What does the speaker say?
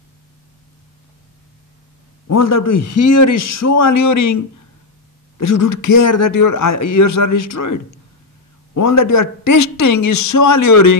All that you hear is so alluring that you don't care that your ears are destroyed. All that you are tasting is so alluring.